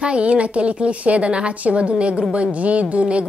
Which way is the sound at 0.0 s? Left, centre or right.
Right.